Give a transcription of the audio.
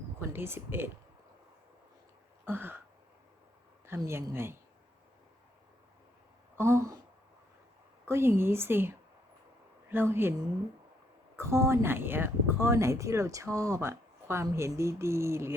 คนที่11ทำยังไง อ๋อ ก็อย่างนี้สิ เราเห็น ข้อไหนอะข้อไหนที่เราชอบอะความเห็นดีๆหรือ